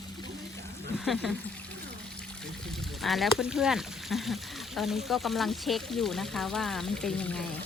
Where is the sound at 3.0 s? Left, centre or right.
Centre.